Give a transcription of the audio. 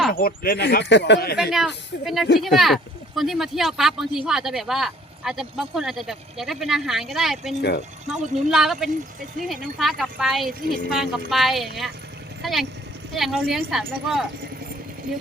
หดเลยนะครับ เป็นแนวคิดที่ว่าคนที่มาเที่ยวปั๊บบางทีเขาอาจจะแบบว่าอาจจะบางคนอาจจะแบบอยากได้เป็นอาหารก็ได้เป็น ครับ มาอุดหนุนเราก็เป็นไปซื้อเห็ดนางฟ้ากลับไปซื้อเห็ดฟางกลับไปอย่างเงี้ย ถ้าอย่างเราเลี้ยงสัตว์แล้วก็